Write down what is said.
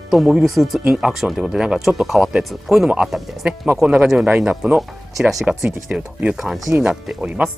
Mobile Suits in Action ということで、なんかちょっと変わったやつ、こういうのもあったみたいですね。まあ、こんな感じのラインナップのチラシがついてきてるという感じになっております。